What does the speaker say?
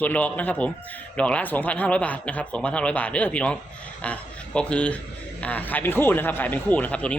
ส่วนดอกนะครับผมดอกละ 2,500 บาทนะครับ2,500 บาทเด้อพี่น้อง ก็คือ ขายเป็นคู่นะครับขายเป็นคู่นะครับตัวนี้